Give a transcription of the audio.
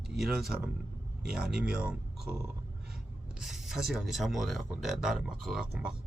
이런 사람이 아니면 그 사실관계 잘못해갖고 나는 막 그거 갖고 막.